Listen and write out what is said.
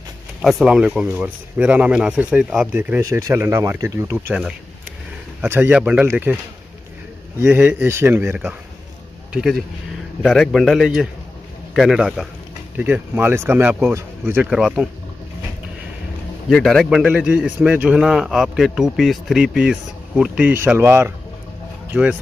अस्सलाम वालेकुम व्यूअर्स, मेरा नाम है नासिर सईद, आप देख रहे हैं Sher Shah Landa market YouTube channel. अच्छा, ये आप बंडल देखें, ये है एशियन वेयर का, ठीक है जी। डायरेक्ट बंडल है ये कनाडा का, ठीक है। माल इसका मैं आपको विज़िट करवाता हूँ। ये डायरेक्ट बंडल है जी, इसमें जो है ना आपके 2 पीस, 3 पीस, कुर्ती, शलवार जो है।